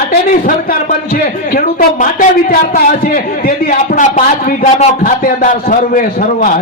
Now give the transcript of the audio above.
માટેની સરકાર બનશે, ખેડૂતો માટે વિચારતા હશે, તેથી આપણા 5 વીઘાનો ખાતેદાર સર્વે સર્વા.